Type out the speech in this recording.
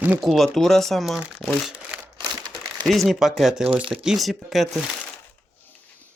Макулатура сама, ось. Різні пакети, ось такі всі пакети.